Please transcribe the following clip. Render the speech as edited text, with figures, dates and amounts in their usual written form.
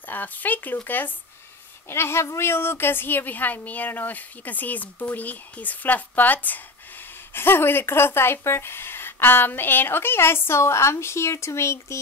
Fake Lucas, and I have real Lucas here behind me. I don't know if you can see his booty, his fluff butt with a cloth diaper. And okay guys, so I'm here to make the